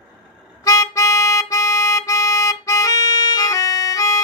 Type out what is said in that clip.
(no speech)